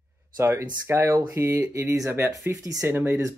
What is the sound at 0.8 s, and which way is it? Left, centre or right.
Speech, right.